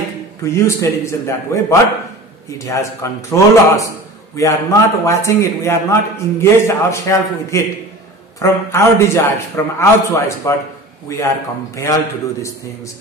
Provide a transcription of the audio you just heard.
To use television that way, but it has controlled us. We are not watching it, we are not engaged ourselves with it from our desires, from our choice, but we are compelled to do these things.